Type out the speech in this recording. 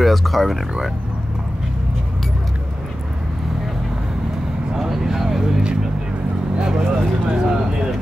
It has carbon everywhere.